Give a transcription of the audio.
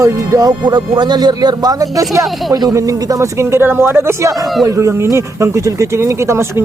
Wadidaw, kura-kuranya liar-liar banget guys ya. Waduh, mending kita masukin ke dalam wadah guys ya. Waduh, yang ini, yang kecil-kecil ini kita masukin.